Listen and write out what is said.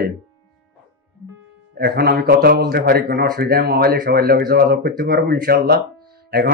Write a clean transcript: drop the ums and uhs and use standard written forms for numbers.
এখন আমি কথা বলতে পারি, কোনো অসুবিধা নেই, মোবাইলে সবাই লগে যোগাযোগ করতে পারবো ইনশাল্লাহ। এখন।